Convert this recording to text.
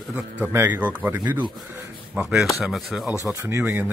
Dat merk ik ook wat ik nu doe. Ik mag bezig zijn met alles wat vernieuwing in